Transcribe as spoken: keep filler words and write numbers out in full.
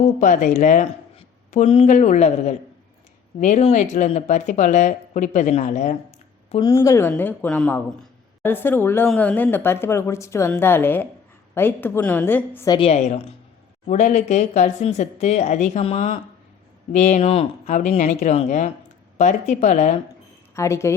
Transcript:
பாதையில் புண்கள் உள்ளவர்கள் வெறும் வயிற்றில் இந்த பருத்திப்பாலை குடிப்பதனால புண்கள் வந்து குணமாகும். அல்சர் உள்ளவங்க வந்து இந்த பருத்திப்பாலை குடிச்சிட்டு வந்தாலே வயிற்று புண்ணு வந்து சரியாயிரும். உடலுக்கு கால்சியம் சத்து அதிகமாக வேணும் அப்படின்னு நினைக்கிறவங்க பருத்திப்பாலை அடிக்கடி.